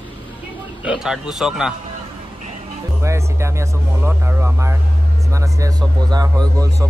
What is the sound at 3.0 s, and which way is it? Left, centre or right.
Speech, centre.